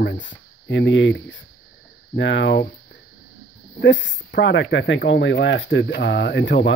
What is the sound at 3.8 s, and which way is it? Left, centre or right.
Speech, left.